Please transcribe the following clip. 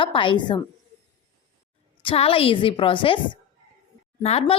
పాయసం. చాలా easy process. Normal.